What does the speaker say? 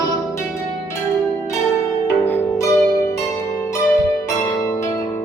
(no speech)